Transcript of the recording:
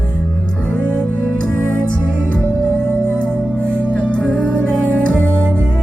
후회는 하지 않아. 덕분에 나는.